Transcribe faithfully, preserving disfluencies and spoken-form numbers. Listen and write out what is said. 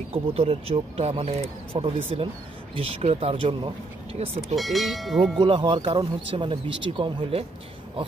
কবুতরের চোখটা মানে ফটো দিছিলেন, বিশেষ করে তার জন্য, ঠিক আছে। তো এই রোগগুলো হওয়ার কারণ হচ্ছে মানে বৃষ্টি কম হইলে।